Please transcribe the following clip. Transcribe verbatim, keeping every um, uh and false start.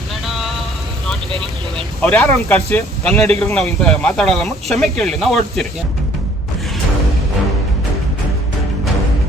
Not very fluent. ಅವ್ರು ಯಾರು ಕರ್ಸಿ, ಕನ್ನಡಿಗರಿಗೆ ನಾವು ಇಂಥ ಮಾತಾಡಲ್ಲ ಅಂದ್ಬಿಟ್ಟು ಕ್ಷಮೆ ಕೇಳಲಿ, ನಾವು ಹೊರಡ್ತೀರಿ.